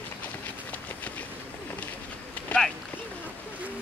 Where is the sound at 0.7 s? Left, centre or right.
Left.